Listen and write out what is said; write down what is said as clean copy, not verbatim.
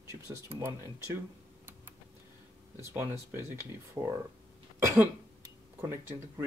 Tube system 1 and 2. This one is basically for connecting the grid.